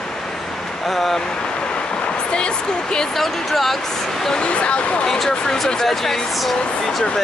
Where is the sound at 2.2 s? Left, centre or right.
Left.